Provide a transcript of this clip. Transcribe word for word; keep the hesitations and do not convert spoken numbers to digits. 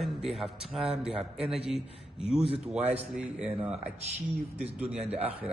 They have time, they have energy, use it wisely and uh, achieve this dunya and the akhirah.